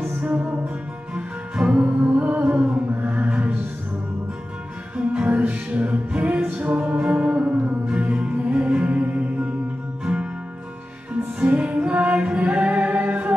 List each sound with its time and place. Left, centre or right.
0.2 s music: right
4.9 s music: right
11.3 s music: right